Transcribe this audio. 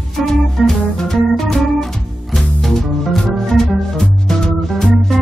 (no speech)